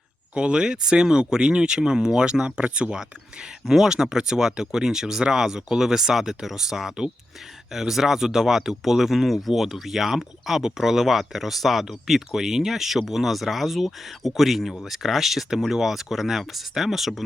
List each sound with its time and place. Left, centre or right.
0.3 s speech: centre